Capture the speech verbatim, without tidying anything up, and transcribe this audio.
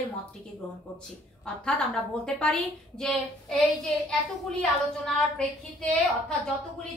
মতটিকে গ্রহণ করছি। অর্থাৎ আমরা বলতে পারি যে এই যে এতগুলি আলোচনার প্রেক্ষিতে, অর্থাৎ যতগুলি